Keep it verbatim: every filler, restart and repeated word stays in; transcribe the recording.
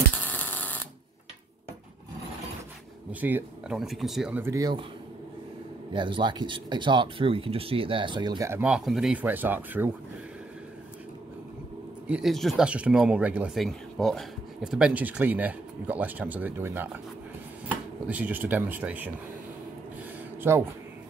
You see, I don't know if you can see it on the video. Yeah, there's like it's it's arced through. You can just see it there. So you'll get a mark underneath where it's arced through. It's just, that's just a normal, regular thing. But if the bench is cleaner, you've got less chance of it doing that. But this is just a demonstration. So